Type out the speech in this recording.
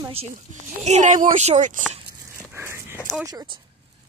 My shoe. And I wore shorts. I wore shorts.